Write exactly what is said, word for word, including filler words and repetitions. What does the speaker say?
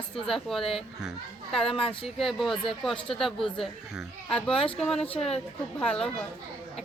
পূজা করে, হ্যাঁ। তারা মানুষকে বোঝে, কষ্টটা বোঝে। হ্যাঁ। আর বয়স্ক মানুষের খুব ভালো হয়।